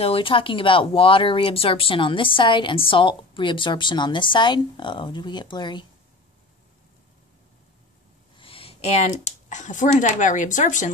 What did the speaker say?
So we're talking about water reabsorption on this side and salt reabsorption on this side. Uh-oh, did we get blurry? And if we're going to talk about reabsorption,